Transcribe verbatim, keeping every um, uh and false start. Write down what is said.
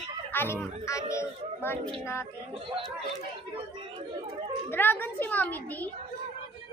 Anim, anim, man natin. Dragon si Mami D.